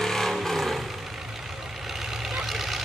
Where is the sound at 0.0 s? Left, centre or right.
Centre.